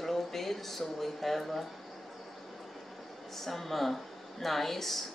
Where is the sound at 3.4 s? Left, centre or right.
Centre.